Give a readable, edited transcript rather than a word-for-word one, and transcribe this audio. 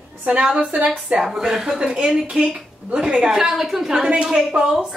So now what's the next step? We're going to put them in cake. Look at me, guys. Can I lick them? Put them in cake bowls.